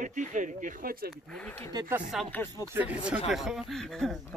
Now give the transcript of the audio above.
ერთი ღერი გეხვეწებით, მომიკიდეთ და სამ ღერს მოგცემთ რო ჩავალ.